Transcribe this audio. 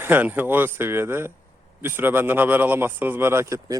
Yani o seviyede bir süre benden haber alamazsınız, merak etmeyin.